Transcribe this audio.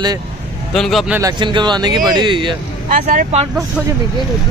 तो उनको अपने इलेक्शन करवाने की पड़ी हुई है। सारे 500-500 जो।